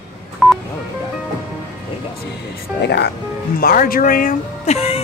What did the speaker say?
Oh, they got some good stuff. They got marjoram.